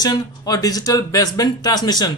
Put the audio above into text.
और digital baseband transmission.